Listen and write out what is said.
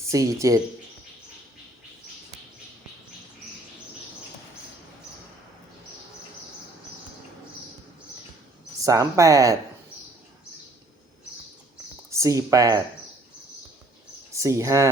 47 38 48 45.